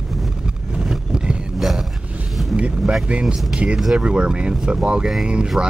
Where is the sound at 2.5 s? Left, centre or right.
Centre.